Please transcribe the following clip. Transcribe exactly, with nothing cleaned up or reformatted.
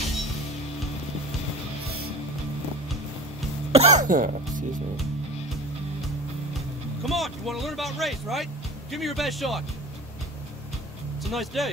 Excuse me. Come on, you want to learn about race, right? Give me your best shot. It's a nice day.